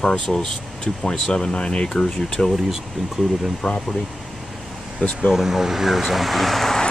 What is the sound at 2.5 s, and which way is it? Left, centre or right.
Speech, centre.